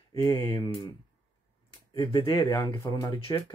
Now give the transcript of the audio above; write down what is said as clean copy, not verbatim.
E vedere anche, fare una ricerca.